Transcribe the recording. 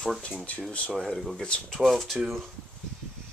14-2, so I had to go get some 12-2.